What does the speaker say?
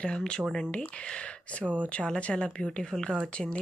విగ్రహం చూడండి. సో చాలా చాలా బ్యూటిఫుల్గా వచ్చింది.